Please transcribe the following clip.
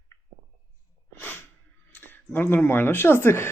Нормально. Зараз цих.